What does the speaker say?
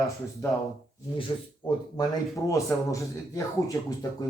Щось, да, от, мені щось, от мене й просить, воно щось, я хочу якусь таку.